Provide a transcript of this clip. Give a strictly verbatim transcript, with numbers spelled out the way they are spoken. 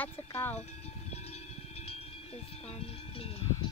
That's a cow. Just stand.